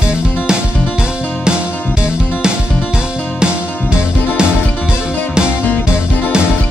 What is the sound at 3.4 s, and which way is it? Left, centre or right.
Music, centre.